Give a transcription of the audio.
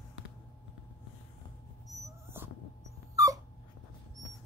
(no speech)